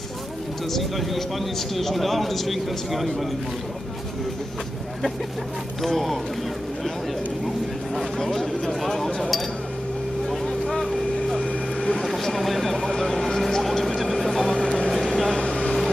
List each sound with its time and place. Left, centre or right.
0.7 s a man's voice: centre
5.8 s a man's voice: centre
7.4 s speech: centre
10.7 s a man's voice: centre
13.6 s vehicle: centre
15.4 s vehicle: left